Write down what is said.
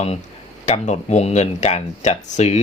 งกำหนดวงเงินการจัดซื้อ